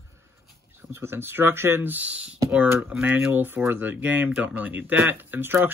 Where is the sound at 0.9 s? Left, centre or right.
Centre.